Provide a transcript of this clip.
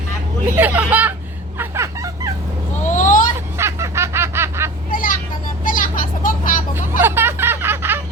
โอ๊ย ไปหลักกันนะไปหลักหาสะบ้องพาบอกว่า